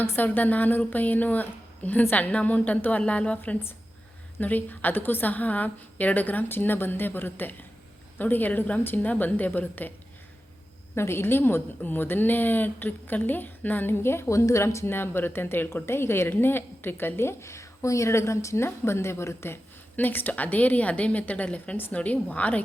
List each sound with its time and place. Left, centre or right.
0.0 s a woman's voice: left
10.9 s a woman's voice: left
20.0 s a woman's voice: left